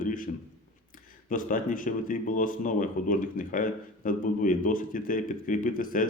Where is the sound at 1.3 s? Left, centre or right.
Left.